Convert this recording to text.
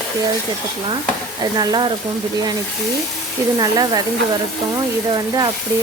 சேர்த்துக்கலாம், அது நல்லாயிருக்கும் பிரியாணிக்கு. இது நல்லா வதங்கி வரட்டும். இதை வந்து அப்படியே.